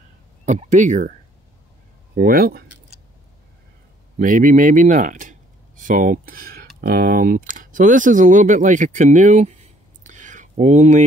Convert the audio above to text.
A bigger. Well, maybe, maybe not. So this is a little bit like a canoe, only